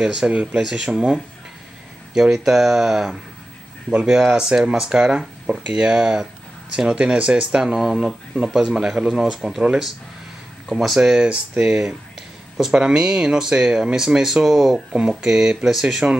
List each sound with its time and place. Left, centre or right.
0.0 s speech: centre
10.7 s speech: centre
11.0 s speech: centre